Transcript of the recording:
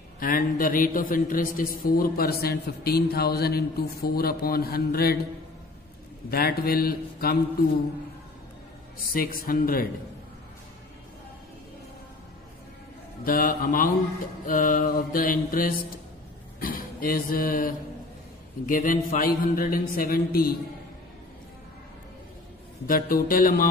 And the rate of interest is 4%, 15,000 into 4 upon 100, that will come to 600. The amount of the interest is given 570. The total amount.